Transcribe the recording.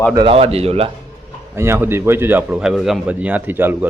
Powder આવવા દેજો લા. અહીંયા સુધી પહોંચ્યું છે આપણું ફાઈબર કામ, પછી ત્યાંથી ચાલુ કર.